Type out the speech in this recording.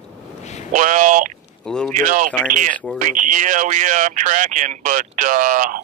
Well, a little bit, kind of, sort of. Yeah, I'm tracking, but.